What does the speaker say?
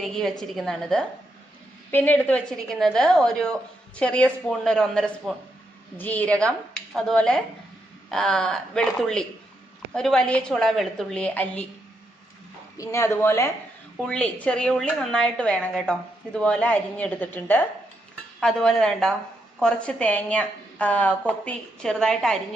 കഴുകി വെച്ചിരിക്കുന്നതാണിത്. പിന്നെ എടുത്ത് വെച്ചിരിക്കുന്നത് ഒരു ചെറിയ സ്പൂണിന് ഒരു 1.5 സ്പൂൺ ജീരകം, അതുപോലെ വെളുത്തുള്ളി, ഒരു വലിയ ചുള വെളുത്തുള്ളി അല്ലി, പിന്നെ അതുപോലെ ഉള്ളി, ചെറിയ ഉള്ളി നന്നായിട്ട് വേണം കേട്ടോ, ഇതുപോലെ അരിഞ്ഞെടുത്തിട്ടുണ്ട്. അതുപോലെ വേണ്ട കുറച്ച് തേങ്ങ കൊത്തി ചെറുതായിട്ട് അരിഞ്ഞ്.